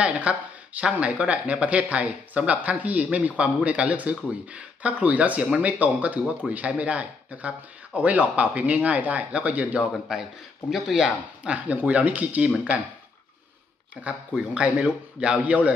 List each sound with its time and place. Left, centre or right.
0.0 s speech: right
10.1 s speech: centre
11.4 s speech: right
14.0 s speech: right